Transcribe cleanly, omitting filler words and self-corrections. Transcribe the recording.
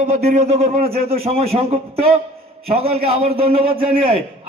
দীর্ঘত করবো না, যেহেতু সময় সংক্ষিপ্ত। সকলকে আবার ধন্যবাদ জানিয়ে।